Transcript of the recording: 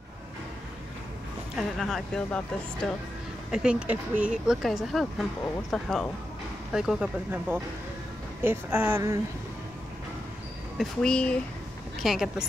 I don't know how I feel about this still. I think if we look, guys, I have a pimple. What the hell? I like woke up with a pimple. If we can't get this